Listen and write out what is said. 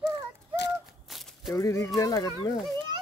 तेवढी रिग नाही लागत ना.